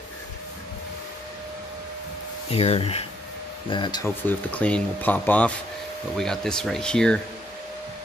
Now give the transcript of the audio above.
Here, that hopefully with the cleaning will pop off, but we got this right here.